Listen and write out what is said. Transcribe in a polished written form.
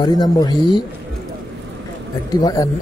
Gari number hi Activa.